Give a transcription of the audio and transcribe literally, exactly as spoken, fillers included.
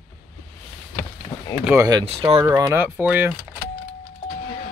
We'll go ahead and start her on up for you.